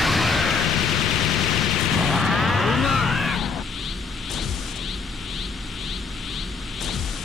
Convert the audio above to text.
やるな。